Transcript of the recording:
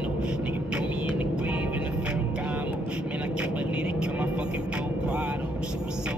Nigga throw me in the grave in the Ferragamo. Man, I can't believe they killed my fucking bro Quado. Shit was so.